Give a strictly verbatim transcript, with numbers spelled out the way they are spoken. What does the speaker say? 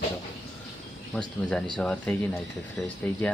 મસ્ત મજાની સવાર થઈ ગઈ, નાહી ધોઈ ફ્રેશ થઈ ગયા.